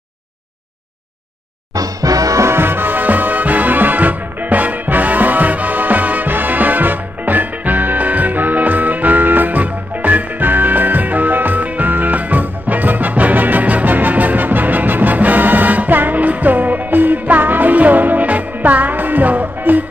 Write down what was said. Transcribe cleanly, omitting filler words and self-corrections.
Canto y bailo, bailo y